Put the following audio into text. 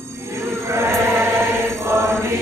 You pray for me.